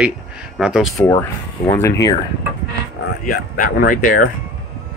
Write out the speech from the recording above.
Not those four, the ones in here. Yeah, that one right there.